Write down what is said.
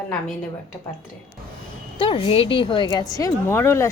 নামিয়ে নেবো একটা পাত্রে। তো রেডি হয়ে গেছে মরলা।